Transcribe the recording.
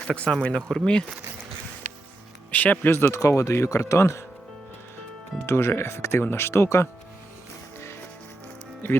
Так само і на хурмі. Ще плюс додатково даю картон. Дуже ефективна штука. Від